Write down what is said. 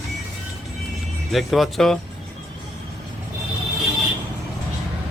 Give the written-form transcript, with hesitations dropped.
দেখতে পাচ্ছ?